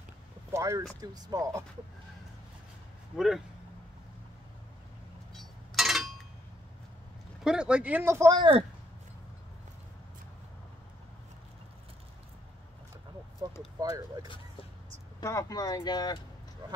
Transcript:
The fire is too small. What? Put it like in the fire. I don't fuck with fire like that. Oh my god.